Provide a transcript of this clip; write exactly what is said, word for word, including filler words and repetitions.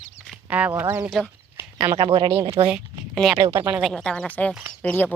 આ વોળો છે મિત્રો, આ મકા બોરડી બધું છે અને આપણે ઉપર પણ જઈને બતાવવાના છે વિડીયો.